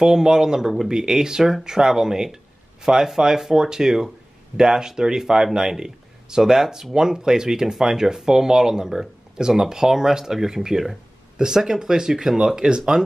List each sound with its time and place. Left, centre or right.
0.0 s speech: right